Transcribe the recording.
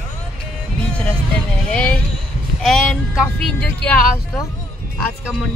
बीच रास्ते में है। एंड काफ़ी इंजॉय किया आज तो, आज का।